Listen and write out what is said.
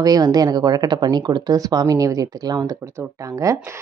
வந்து எனக்கு கொழக்கட்டை பண்ணி கொடுத்து சுவாமி நைவேத்தியத்துக்கெலாம் வந்து கொடுத்து விட்டாங்க.